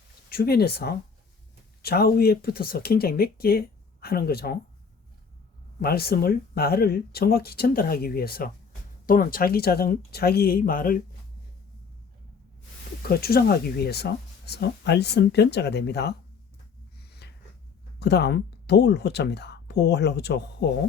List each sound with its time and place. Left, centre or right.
0.3 s speech: left
5.8 s speech: left
13.0 s speech: left
17.0 s a sound: left
18.0 s speech: left